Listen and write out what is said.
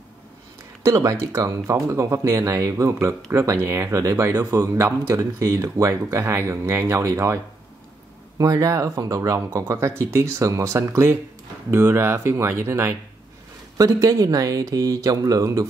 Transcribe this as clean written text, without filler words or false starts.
Tức là bạn chỉ cần phóng cái con Fafnir này với một lực rất là nhẹ rồi để bay đối phương đấm cho đến khi lực quay của cả hai gần ngang nhau thì thôi. Ngoài ra ở phần đầu rồng còn có các chi tiết sườn màu xanh clear đưa ra phía ngoài như thế này. Với thiết kế như này thì trọng lượng được.